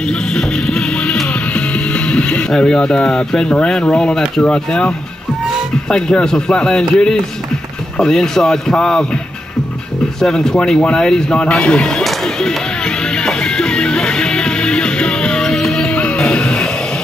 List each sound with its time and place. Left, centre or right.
0.3 s music: centre
1.5 s speech: centre
10.2 s speech: centre
12.0 s music: centre
15.9 s music: centre